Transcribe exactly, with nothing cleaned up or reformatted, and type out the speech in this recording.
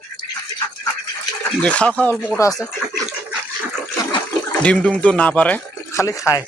যে খাও খাও, অল্প কোটা আছে। ডিম ডুম তো না পারে, খালি খায়।